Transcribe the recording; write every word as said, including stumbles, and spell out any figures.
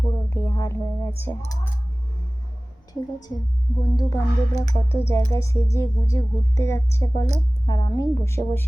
পুরো বেহাল হয়ে গেছে। ঠিক আছে, বন্ধু বান্ধবরা কত জায়গায় সেজে গুজে ঘুরতে যাচ্ছে বলো, আর আমি বসে বসে।